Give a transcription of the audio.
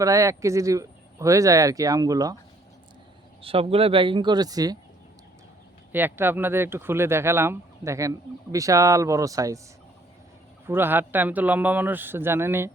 প্রায় 1 কেজি হয়ে যায় আর কি আমগুলো। সবগুলো ব্যাগিং করেছি। এই একটা আপনাদের একটু খুলে দেখালাম, দেখেন বিশাল বড় সাইজ। পুরো হাতটা, আমি তো লম্বা মানুষ জানেনই।